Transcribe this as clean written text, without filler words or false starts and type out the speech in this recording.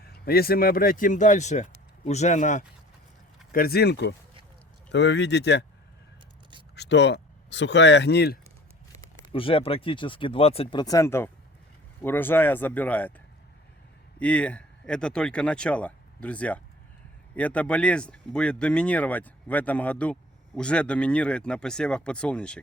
Но если мы обратим дальше уже на корзинку, то вы видите, что сухая гниль уже практически 20% урожая забирает. И это только начало, друзья. И эта болезнь будет доминировать в этом году, уже доминирует на посевах подсолнечника.